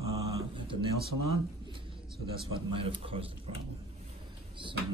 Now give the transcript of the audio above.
at the nail salon, so that's what might have caused the problem. So.